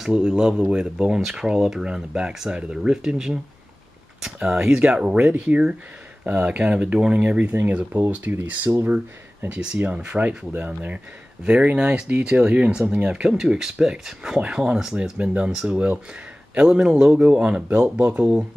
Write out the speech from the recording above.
Absolutely love the way the bones crawl up around the backside of the Rift Engine. He's got red here, kind of adorning everything as opposed to the silver that you see on Frightful down there. Very nice detail here and something I've come to expect. Quite honestly, it's been done so well. Elemental logo on a belt buckle.